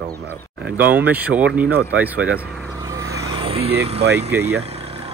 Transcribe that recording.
हूँ मैं। गाँव में शोर नहीं ना होता, इस वजह से। अभी एक बाइक गई है।